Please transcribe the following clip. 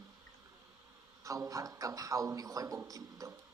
ข้าวผัดกะเพรานี่ข้อยบ่กินดอก